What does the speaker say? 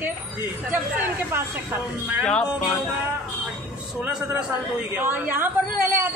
जब से इनके पास से खाते हैं। क्या बात है। 16-17 साल तो हो ही गया। हाँ, यहाँ पर भी पहले आते।